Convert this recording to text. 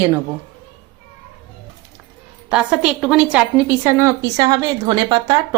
নেবো। তার সাথে একটুখানি চাটনি পিসা হবে, ধনে পাতা,